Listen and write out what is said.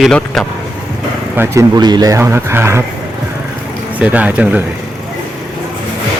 รถกลับ ปราจีนบุรีแล้วนะครับ เสียดายจังเลย